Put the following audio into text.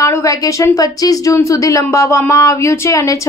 vacation 25 જૂન સુધી લંબાવવામાં આવ્યું છે અને